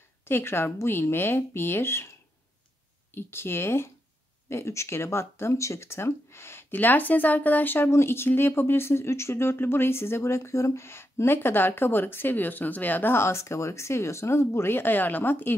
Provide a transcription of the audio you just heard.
Tekrar bu ilmeğe 1, 2 ve 3 kere battım, çıktım. Dilerseniz arkadaşlar bunu ikili de yapabilirsiniz. Üçlü, dörtlü, burayı size bırakıyorum. Ne kadar kabarık seviyorsunuz veya daha az kabarık seviyorsanız burayı ayarlamak.